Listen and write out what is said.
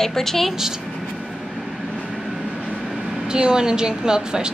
Diaper changed? Do you want to drink milk first?